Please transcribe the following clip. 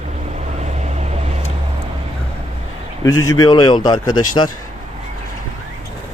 Üzücü bir olay oldu arkadaşlar.